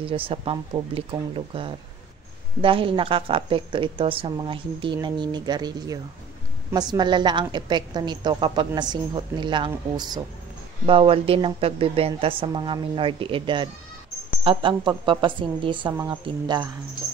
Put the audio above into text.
Sa pampublikong lugar dahil nakakaapekto ito sa mga hindi naninigarilyo. Mas malala ang epekto nito kapag nasinghot nila ang usok. Bawal din ang pagbebenta sa mga menor de edad at ang pagpapasindi sa mga tindahan.